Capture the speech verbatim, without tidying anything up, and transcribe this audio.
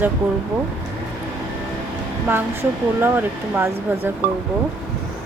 করব, মাংস, পোলাও আর একটু মাছ ভাজা করব।